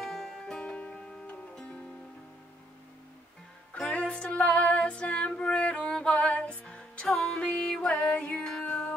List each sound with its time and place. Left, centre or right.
0.0 s music: centre
3.7 s music: centre